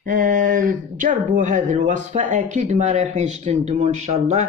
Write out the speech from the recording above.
جربوا هذه الوصفة، أكيد ما رايحينش تندموا إن شاء الله.